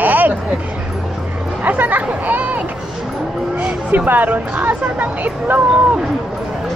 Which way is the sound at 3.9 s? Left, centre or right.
Right.